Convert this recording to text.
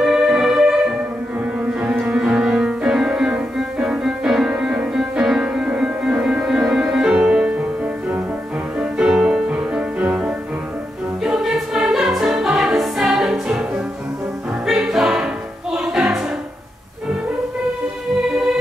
You'll get my letter by the 17th. Reply or better.